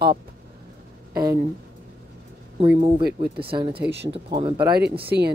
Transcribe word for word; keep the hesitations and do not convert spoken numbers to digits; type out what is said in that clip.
up and remove it with the sanitation department. But I didn't see any.